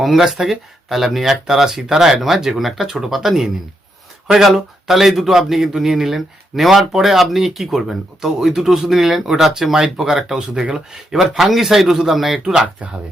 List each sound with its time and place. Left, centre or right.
0.0 s speech: centre
12.8 s speech: right